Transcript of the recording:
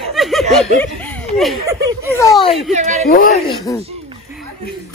He's like, what?